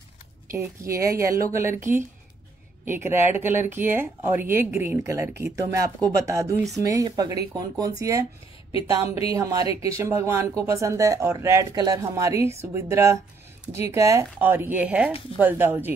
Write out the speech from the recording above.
एक ये है येलो कलर की, एक रेड कलर की है और ये ग्रीन कलर की। तो मैं आपको बता दूं इसमें ये पगड़ी कौन कौन सी है। पीताम्बरी हमारे कृष्ण भगवान को पसंद है और रेड कलर हमारी सुभद्रा जी का है और ये है बलदाऊ जी।